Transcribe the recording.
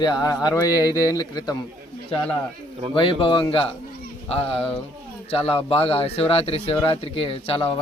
65 ఏళ్ళ క్రితం చాలా వైభవంగా చాలా బాగా శివరాత్రికి చాలా.